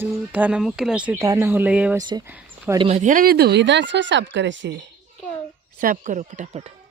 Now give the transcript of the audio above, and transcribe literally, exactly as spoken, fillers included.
ધાના મૂકેલા છે, ધાના હું લઈ આવ્યા છે વાડીમાંથી. હે ને વિધુ, વિધાન શું સાફ કરે છે? સાફ કરો ફટાફટ.